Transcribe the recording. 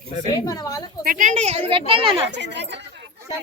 పెట్టండి, అది పెట్టండి అన్న.